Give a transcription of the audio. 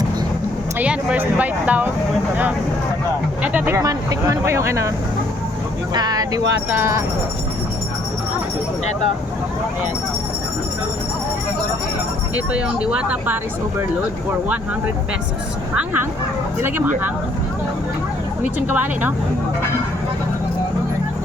Ayan, first bite daw. Ah. Ito, tikman ko yung ano, Diwata. Ito. Ayan. Ito yung Diwata Pares Overload for 100 pesos. Maanghang. Nilagyan mo anghang. Lechon kawali, no?